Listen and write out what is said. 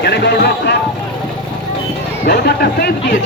এখানে গোলরক্ষক গোলবারটা সেভ দিয়েছে।